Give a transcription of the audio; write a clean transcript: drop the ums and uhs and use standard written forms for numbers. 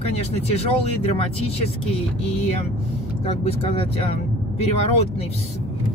Конечно, тяжелый, драматический и, как бы сказать, переворотный.